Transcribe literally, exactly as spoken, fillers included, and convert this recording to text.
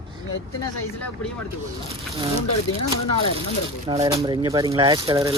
நீங்கள் எத்தனை சைஸில் எப்படியும் எடுத்துக்கொள்ளலாம். மூன்று எடுத்தீங்கன்னா உங்களுக்கு நாலாயிரம் தான் வரப்போகுது. நாலாயிரம். இங்கே பாருங்களா, ஆஷ் கலர்.